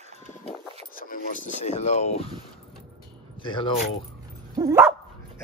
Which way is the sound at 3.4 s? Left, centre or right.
Centre.